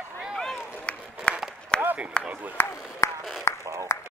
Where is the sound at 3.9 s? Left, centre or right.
Left.